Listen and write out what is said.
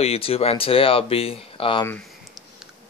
YouTube, and today I'll be